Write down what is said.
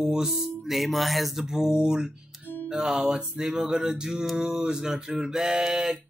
Neymar has the ball. What's Neymar gonna do? He's gonna dribble back.